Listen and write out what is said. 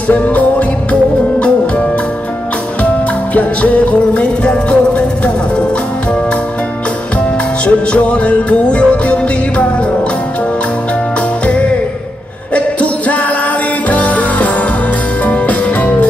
E moribondo, piacevolmente addormentato, soggiò nel buio di un divano e tutta la vita.